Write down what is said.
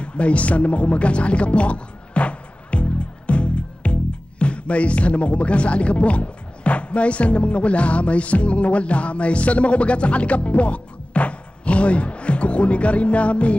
May isa namang kumagat sa alikabok. May isa namang kumagat sa alikabok. May isa namang nawala, may isa namang nawala, may isa namang kumagat sa alikabok. Hoy, kukunin ka rin namin.